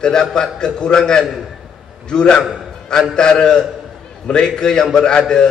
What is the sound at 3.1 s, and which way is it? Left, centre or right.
A man's voice, centre.